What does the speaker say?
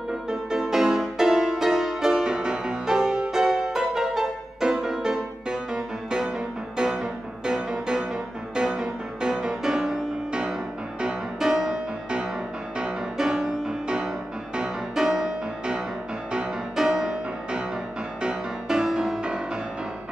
(no speech)